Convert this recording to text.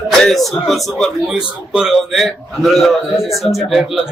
Super super movie super గా ఉంది. అందరూ దయచేసి వచ్చి థియేటర్ లో.